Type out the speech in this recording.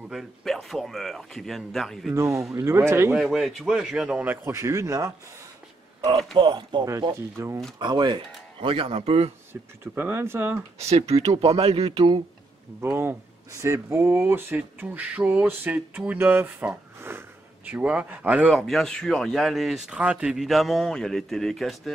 Nouvelles performeurs qui viennent d'arriver. Non, une nouvelle série? Ouais, tu vois, je viens d'en accrocher une là. Hop, hop, hop, hop. Bah dis donc. Ah ouais, regarde un peu. C'est plutôt pas mal ça. C'est plutôt pas mal du tout. Bon. C'est beau, c'est tout chaud, c'est tout neuf. Tu vois? Alors, bien sûr, il y a les strates, évidemment, il y a les Telecaster.